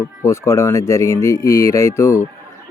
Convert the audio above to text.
పోసుకోవడం అనేది జరిగింది. ఈ రైతు.